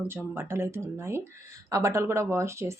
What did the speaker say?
కొంచెం బట్టలు అయితే ఉన్నాయి. ఆ బట్టలు కూడా వాష్ చేసి.